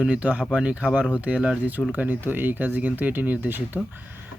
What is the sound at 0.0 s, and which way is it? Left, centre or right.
Speech, right.